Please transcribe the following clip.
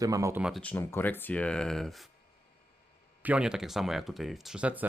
Tutaj mam automatyczną korekcję w pionie, tak jak samo jak tutaj w 300.